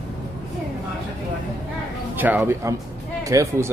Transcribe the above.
Chat, I'm careful.